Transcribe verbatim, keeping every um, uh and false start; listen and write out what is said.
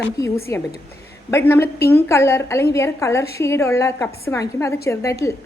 നമുക്ക് യൂസ് ചെയ്യാൻ പറ്റും. ബട്ട് നമ്മൾ പിങ്ക് കളർ അല്ലെങ്കിൽ വേറെ കളർ ഷെയ്ഡുള്ള കപ്സ് വാങ്ങിക്കുമ്പോൾ അത് ചെറുതായിട്ട്.